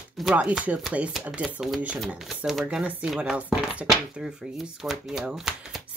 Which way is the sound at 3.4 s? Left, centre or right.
Centre.